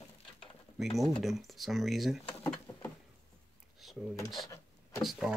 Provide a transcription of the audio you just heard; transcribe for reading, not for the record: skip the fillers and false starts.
removed them for some reason. So just install.